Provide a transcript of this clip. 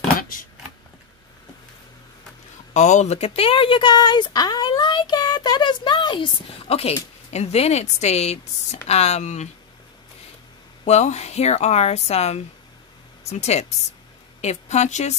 Punch. Oh, look at there, you guys. I like it. That is nice. Okay, and then it states, well, here are some tips. If punches